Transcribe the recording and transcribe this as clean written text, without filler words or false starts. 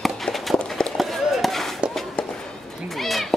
중국은.